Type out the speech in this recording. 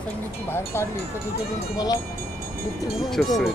संगीतची बाहेर काढली तर त्याच्यातून तुम्हाला गुपचूप म्हणून उपयोग होतो.